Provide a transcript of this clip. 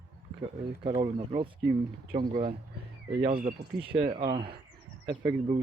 Karolu Nawrockim, ciągłe jazda po PiSie, a efekt był